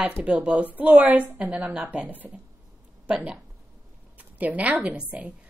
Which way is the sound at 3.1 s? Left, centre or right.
Right.